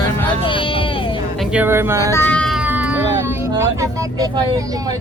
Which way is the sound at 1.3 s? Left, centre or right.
Centre.